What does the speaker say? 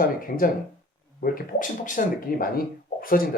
굉장히 뭐 이렇게 폭신폭신한 느낌이 많이 없어진다.